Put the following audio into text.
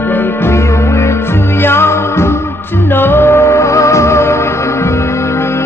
They feel we're too young to know.